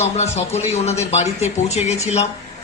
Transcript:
আমরা সকলেই ওনাদের বাড়িতে পৌঁছে গেছিলাম।